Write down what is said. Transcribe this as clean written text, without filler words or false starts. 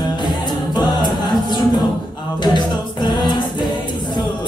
Never have to know. I wish those days could.